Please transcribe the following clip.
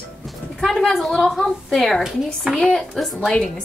It kind of has a little hump there. Can you see it? This lighting is